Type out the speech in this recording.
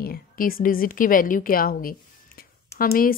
है कि इस डिजिट की वैल्यू क्या होगी। हमें।